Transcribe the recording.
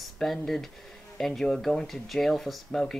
Suspended and you are going to jail for smoking.